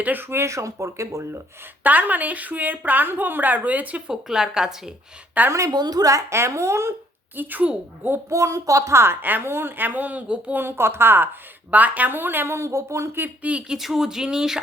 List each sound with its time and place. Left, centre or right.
0.0 s speech: right
1.8 s a woman's voice: right
4.1 s a woman's voice: centre
5.5 s a woman's voice: right
6.3 s speech: right
7.3 s speech: right
8.3 s a woman's voice: right; by 10.5 s centre
10.5 s speech: right
12.5 s speech: right
13.1 s speech: right
13.5 s a woman's voice: right
13.7 s a woman's voice: centre